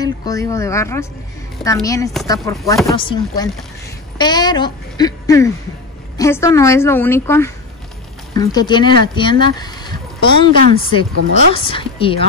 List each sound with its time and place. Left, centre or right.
0.2 s a woman's voice: centre